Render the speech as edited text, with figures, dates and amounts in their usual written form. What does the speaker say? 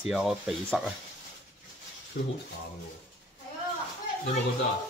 試下我鼻塞啊！佢好淡喎。係啊，你有冇覺得啊？